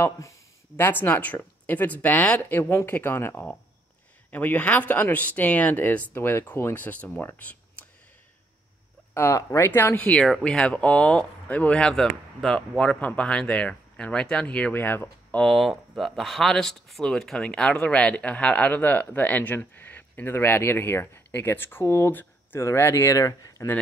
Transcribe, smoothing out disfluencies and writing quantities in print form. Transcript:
That's not true. If it's bad, it won't kick on at all. And what you have to understand is the way the cooling system works. Right down here, we have the water pump behind there, and right down here we have all the hottest fluid coming out of the engine into the radiator here. It gets cooled through the radiator, and then